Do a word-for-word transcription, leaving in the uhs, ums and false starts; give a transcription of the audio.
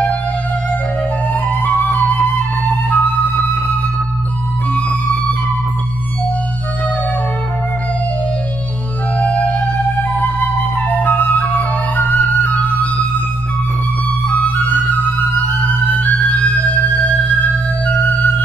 (no speech)